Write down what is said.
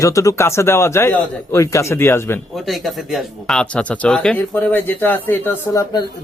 যতটুকু কাছে দেওয়া যায় ওই কাছে দিয়ে আসবেন, ওইটাই কাছে দিয়ে আসবো। আচ্ছা আচ্ছা আচ্ছা, ওকে। এরপরে ভাই যেটা আছে এটা হচ্ছে আপনার